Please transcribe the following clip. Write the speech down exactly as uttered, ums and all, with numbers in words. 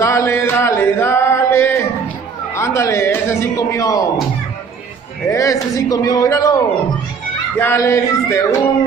Dale, dale, dale. Ándale, ese sí comió. Ese sí comió, míralo. Ya le diste uno.